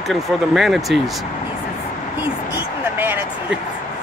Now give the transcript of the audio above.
Looking for the manatees. He's eating the manatees.